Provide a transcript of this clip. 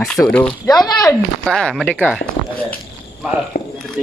Masuk tu. Jangan. Cepat lah, merdeka.